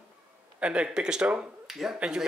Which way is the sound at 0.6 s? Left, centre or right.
Right.